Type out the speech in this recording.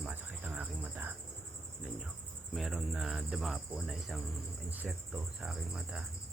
Masakit ang aking mata. Tignan nyo. Meron na dumapo na isang insekto sa aking mata.